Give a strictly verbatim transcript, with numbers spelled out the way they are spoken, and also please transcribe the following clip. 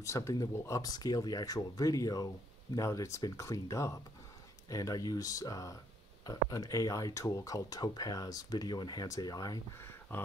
Something that will upscale the actual video now that it's been cleaned up. And I use uh, a, an A I tool called Topaz Video Enhance A I.